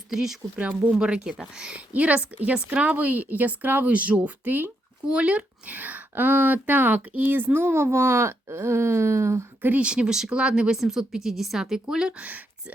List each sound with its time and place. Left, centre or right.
0.1 s speech: centre; by 9.5 s right
9.6 s speech: right
9.8 s speech: centre